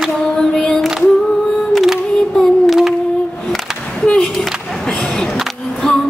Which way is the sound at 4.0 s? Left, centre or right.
Centre.